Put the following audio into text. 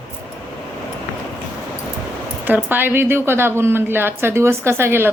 तर पाय बी देऊ का दाबून? म्हटलं आजचा दिवस कसा गेला?